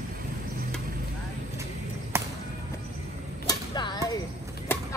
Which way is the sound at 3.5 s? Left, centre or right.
Centre.